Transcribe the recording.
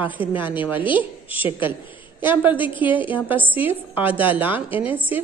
आखिर में आने वाली शक्ल। यहाँ पर देखिए, यहाँ पर सिर्फ आधा लाम यानी सिर्फ।